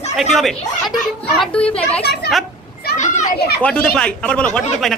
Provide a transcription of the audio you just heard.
এই কি হবে? What do you fly kites? What do they fly? আবার বলো, what do they fly? না।